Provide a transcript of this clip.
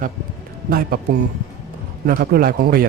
ครับ ได้ปรับปรุง นะครับลวดลายของเหรียญ